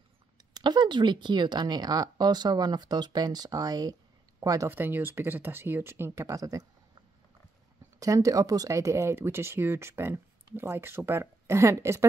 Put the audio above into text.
I find it really cute, and also one of those pens I quite often use because it has huge ink capacity. Then the Opus 88, which is huge pen, like super, and especially.